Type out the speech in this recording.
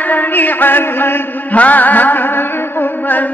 النعم هادي الأمم.